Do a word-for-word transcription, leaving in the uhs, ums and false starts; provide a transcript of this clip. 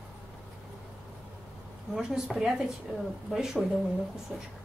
Можно спрятать большой довольно кусочек.